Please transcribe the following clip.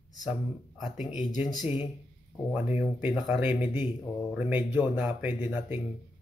Sa ating agency kung ano yung pinaka-remedy o remedyo na pwede nating